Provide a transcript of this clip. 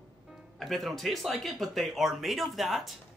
I bet they don't taste like it, but they are made of that.